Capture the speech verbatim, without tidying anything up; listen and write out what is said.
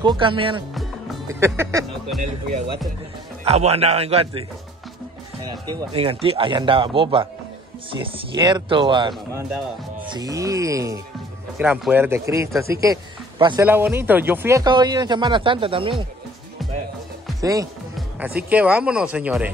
Cucas, miren. No, con él fui a Guate. Ah, vos andabas en Guate. En Antigua. En Antigua, ahí andaba Boba. Sí, es cierto, va. Mamá andaba. Sí. Gran poder de Cristo. Así que pásela bonito. Yo fui acá hoy en Semana Santa también. Sí. Así que vámonos, señores.